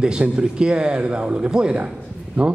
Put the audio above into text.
De centro izquierda o lo que fuera, ¿no?